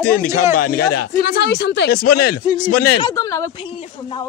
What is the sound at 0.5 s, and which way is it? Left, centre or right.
Speech, left.